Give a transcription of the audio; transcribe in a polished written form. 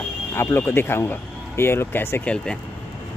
आप लोग को दिखाऊंगा ये लोग कैसे खेलते हैं।